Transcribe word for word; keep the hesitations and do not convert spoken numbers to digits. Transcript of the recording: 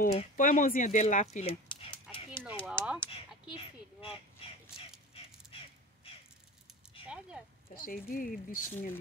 Põe a mãozinha dele lá, filha. Aqui, Noah, ó. Aqui, filho, ó. Pega. Tá cheio de bichinho ali.